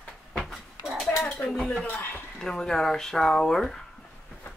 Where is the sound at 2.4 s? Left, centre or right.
Centre.